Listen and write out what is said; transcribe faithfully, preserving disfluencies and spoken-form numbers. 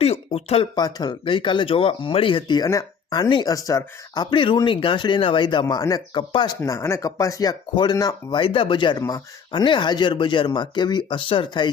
ઉથલપાથલ ગઈકાલે જોવા મળી હતી અને આની અસર આપણી રૂની ગાંસડીના વાયદામાં અને કપાસના અને કપાસિયા ખોળના વાયદા બજારમાં અને હાજર બજારમાં કેવી અસર થાય.